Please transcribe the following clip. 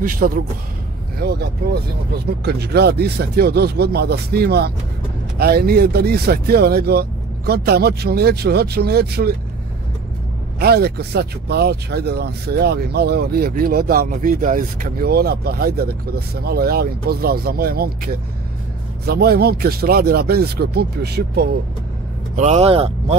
Ništa drugo. Evo ga, prolazimo kroz Mrkonjić Grad, nisam htio dozgo odmah da snimam, a nije da nisam htio, nego kontam hoću li, neću li, hoću li, neću li. Ajde, reko, sad ću palit, hajde da vam se javim, malo evo nije bilo odavno videa iz kamiona, pa hajde, reko, da se malo javim, pozdrav za moje momke, za moje momke što rade na benzinskoj pumpi u Šipovu, Raja, moja.